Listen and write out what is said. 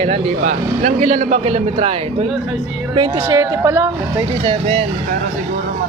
Hindi pa. Ilan na ba kilometrahe? 27 pa lang. 27, pero siguro.